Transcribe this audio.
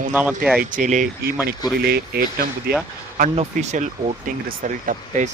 മൂന്നാമത്തെ ആഴ്ചയിലെ ഈ മണിക്കൂറിലെ ഏറ്റവും പുതിയ unofficial voting result updation.